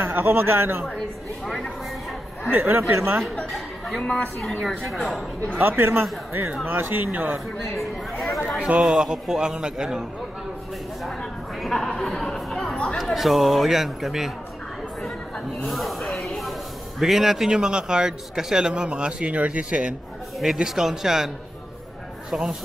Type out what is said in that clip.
Ako mag-ano? Hindi, walang pirma. Yung mga seniors na. Ah, pirma. Ayun, mga senior. So, ako po ang nag-ano. So, yan, kami. Bigay natin yung mga cards kasi alam mo, mga senior citizen, may discount yan. So, kung